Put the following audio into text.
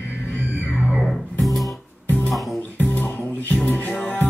I'm only human, y'all.